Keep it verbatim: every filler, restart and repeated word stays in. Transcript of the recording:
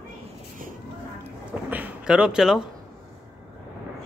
करो अब चलाओ।